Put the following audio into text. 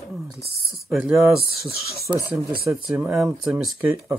ЛіАЗ 677М — це міський.